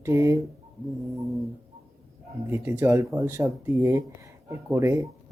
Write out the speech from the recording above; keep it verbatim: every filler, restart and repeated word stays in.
গেটে জল ফল সব দিয়ে করে।